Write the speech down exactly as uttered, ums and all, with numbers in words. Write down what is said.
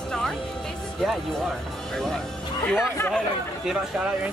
Star, basically? Yeah, you are. You are. You want? Go ahead and give out shout out your.